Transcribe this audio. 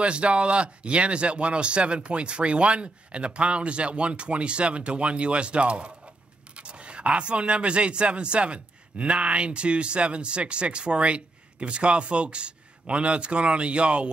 US dollar. Yen is at 107.31, and the pound is at 127 to 1 US dollar. Our phone number is 877-927-6648. Give us a call, folks. Want to know what's going on in your